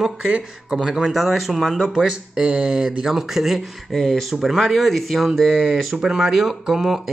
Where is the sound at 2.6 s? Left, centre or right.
Centre.